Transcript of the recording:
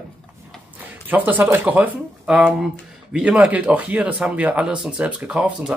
Ich hoffe, das hat euch geholfen. Wie immer gilt auch hier, das haben wir alles uns selbst gekauft, unser